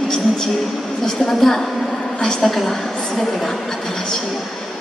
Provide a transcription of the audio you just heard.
一日、そしてまた明日から全てが新しい。